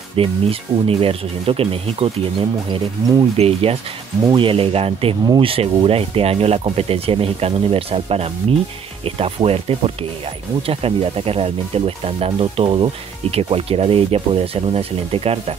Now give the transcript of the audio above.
De Miss Universo. Siento que México tiene mujeres muy bellas, muy elegantes, muy seguras. Este año la competencia de Mexicana Universal para mí está fuerte porque hay muchas candidatas que realmente lo están dando todo y que cualquiera de ellas podría ser una excelente carta.